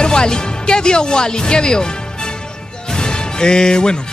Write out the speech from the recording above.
Wally, ¿qué vio Wally? ¿Qué vio? Bueno.